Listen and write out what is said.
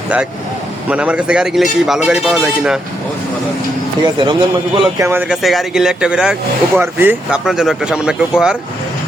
মানে আমার কাছে গাড়ি কিনলে কি ভালো গাড়ি পাওয়া যায় কিনা? ঠিক আছে, রমজান মাস উপলক্ষে আমাদের কাছে গাড়ি কিনলে একটা করে উপহার ফ্রি। আপনার জন্য একটা সামান্য একটা উপহার।